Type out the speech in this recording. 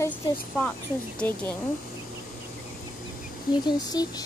This fox was digging. You can see